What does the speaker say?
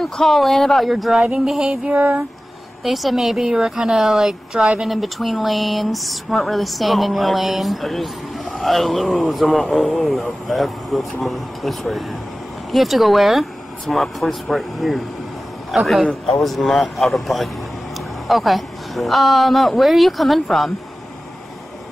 Call in about your driving behavior. They said maybe you were kind of like driving in between lanes, weren't really staying in your lane. I literally was in my own lane. I have to go to my place right here. You have to go where? To my place right here. Okay. I was not out of pocket. Okay. Yeah. Where are you coming from?